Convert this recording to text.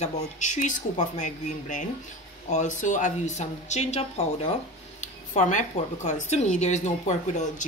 About 3 scoops of my green blend. Also, I've used some ginger powder for my pork because to me there is no pork without ginger.